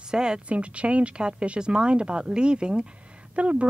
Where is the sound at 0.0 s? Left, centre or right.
Centre.